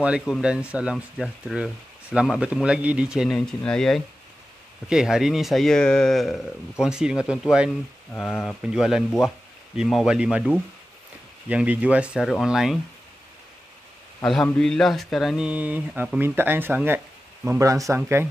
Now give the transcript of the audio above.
Assalamualaikum dan salam sejahtera. Selamat bertemu lagi di channel Encik Nelayan. Okey, hari ini saya berkongsi dengan tuan-tuan penjualan buah limau bali madu yang dijual secara online. Alhamdulillah, sekarang ni permintaan sangat memberangsangkan.